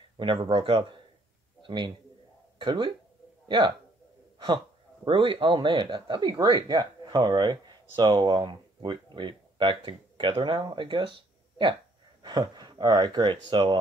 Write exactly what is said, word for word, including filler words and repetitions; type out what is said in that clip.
We never broke up. I mean, could we? Yeah. Huh. Really? Oh man, that, that'd be great. Yeah. All right. So, um, we, we back together now, I guess? Yeah. All right, great. So,